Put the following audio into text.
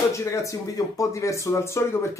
Oggi ragazzi un video un po' diverso dal solito perché